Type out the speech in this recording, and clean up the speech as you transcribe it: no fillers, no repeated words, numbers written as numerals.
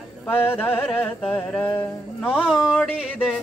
ಪದರ ತರ ನೋಡಿದೆ.